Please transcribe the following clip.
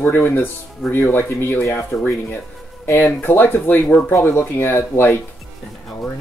We're doing this review like immediately after reading it, and collectively we're probably looking at like an hour and